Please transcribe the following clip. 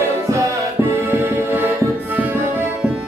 Adeus.